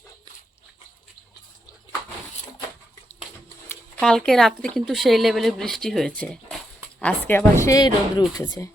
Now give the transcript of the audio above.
কালকে রাত্রে কিন্তু সেই লেভেলে বৃষ্টি হয়েছে, আজকে আবার সেই রোদ্র উঠেছে।